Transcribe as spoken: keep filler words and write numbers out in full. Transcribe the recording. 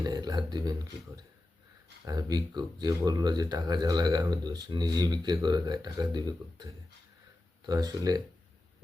নেই, লাভ দিবেন কী করে? আর ভিক্ষুক যে বললো যে টাকা যা লাগে আমি দেবো, সে নিজেই ভিক্ষে করে খায়, টাকা দিবে কোত্থেকে? তো আসলে।